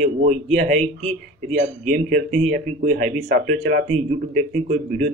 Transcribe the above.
वो ये है कि यदि आप गेम खेलते हैं या फिर कोई हैवी सॉफ्टवेयर चलाते हैं, यूट्यूब देखते हैं, कोई वीडियो।